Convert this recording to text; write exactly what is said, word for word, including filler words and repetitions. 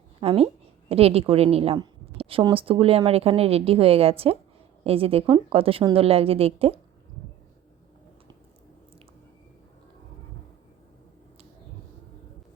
আমি রেডি করে নিলাম। সমস্তগুলো আমার এখানে রেডি হয়ে গেছে। এই যে দেখুন কত সুন্দর লাগছে দেখতে।